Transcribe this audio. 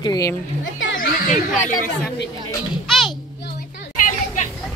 Cream. Hey!